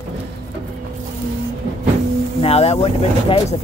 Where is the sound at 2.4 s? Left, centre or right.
Left.